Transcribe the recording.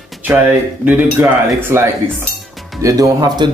Try do the garlics like this. You don't have to